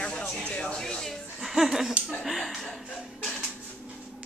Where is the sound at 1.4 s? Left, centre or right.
Centre.